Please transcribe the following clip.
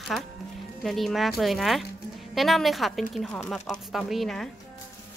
คะ เนื้อดีมากเลยนะ แนะนำเลยค่ะเป็นกลิ่นหอมแบบออกสตรอเบอรี่นะ